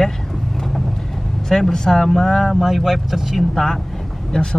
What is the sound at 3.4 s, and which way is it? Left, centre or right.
Speech, centre.